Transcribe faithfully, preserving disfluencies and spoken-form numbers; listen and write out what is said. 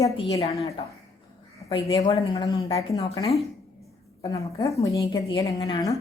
തീയലാണ് കേട്ടോ. അപ്പോൾ ഇതേപോലെ നിങ്ങളൊന്ന് ഉണ്ടാക്കി നോക്കണേ. അപ്പം നമുക്ക് മുരിങ്ങയ്ക്ക തീയൽ എങ്ങനെയാണ്.